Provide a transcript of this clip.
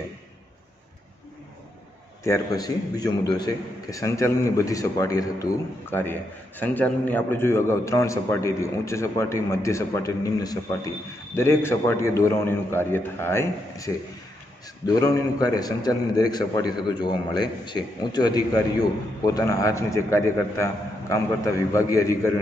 ત્યાર પછી બીજો મુદ્દો છે કે સંચાલનની બધી સપાટીએ થતું કાર્ય. સંચાલનની આપણે જોયું અગાઉ ત્રણ સપાટી હતી: ઉચ્ચ સપાટી, મધ્ય સપાટી, નિમ્ન સપાટી. દરેક સપાટીએ દોરવણીનું કાર્ય થાય છે. દોરવણીનું કાર્ય સંચાલનની દરેક સપાટી થતું જોવા મળે છે. ઉચ્ચ અધિકારીઓ પોતાના હાથ નીચે કાર્ય કરતા, કામ કરતા વિભાગીય અધિકારીઓ.